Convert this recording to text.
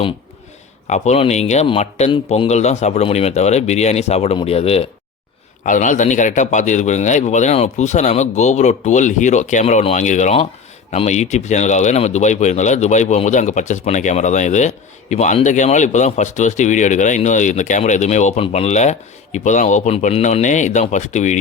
அப்புறம் நீங்கள் மட்டன் பொங்கல் தான் சாப்பிட முடியுமே தவிர பிரியாணி சாப்பிட முடியாது. அதனால் தண்ணி கரெக்டாக பார்த்து இது பண்ணுங்க. இப்போ பார்த்தீங்கன்னா நம்ம புதுசாக நம்ம GoPro 12 hero camera ஒன்று வாங்கியிருக்கிறோம். நம்ம யூடியூப் சேனலுக்காக நம்ம துபாய் போயிருந்தோம்ல, துபாய் போகும்போது அங்கே பர்ச்சேஸ் பண்ண கேமரா தான் இது. இப்போ அந்த கேமராவில் இப்போ தான் first first video எடுக்கிறேன். இன்னும் இந்த கேமரா எதுவுமே ஓப்பன் பண்ணல. இப்போ தான் ஓப்பன் பண்ணோடனே இதுதான் ஃபஸ்ட்டு வீடியோ.